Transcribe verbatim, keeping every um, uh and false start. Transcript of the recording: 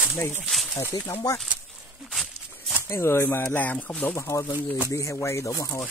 Đây thời tiết nóng quá. Cái người mà làm không đổ mồ hôi, mọi người đi heo quay đổ mồ hôi.